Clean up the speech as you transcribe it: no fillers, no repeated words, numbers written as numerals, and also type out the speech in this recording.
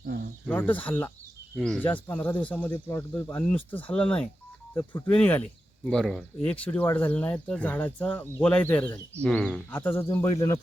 प्लॉटच हल्ला. म्हणजे आज 15 दिवसामध्ये प्लॉट आणि नुसतंच हल्ला नाही तर फुटवे निघाले. एक शिडी वाढ झाली नाही तर झाडाचा गोलाई तयार झाली. आता जर तुम्ही बघितलं ना.